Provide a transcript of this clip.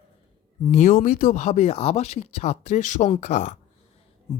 নিয়মিতভাবে আবাসিক ছাত্রের সংখ্যা।